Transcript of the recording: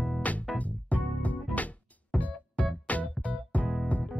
(no speech)